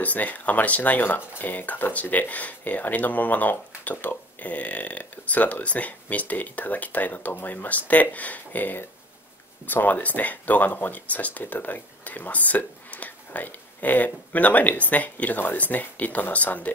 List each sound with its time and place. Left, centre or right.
0.0 s speech: left